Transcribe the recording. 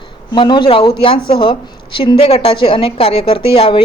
मनोज राऊत यांसह शिंदे गटाचे अनेक कार्यकर्ते यावेळी.